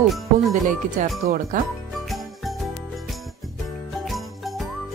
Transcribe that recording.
ഉപ്പും ഇതിലേക്ക് ചേർത്ത് കൊടുക്കാം.